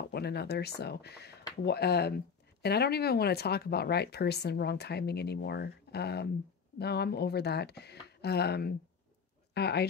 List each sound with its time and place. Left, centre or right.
0.0 s speech: left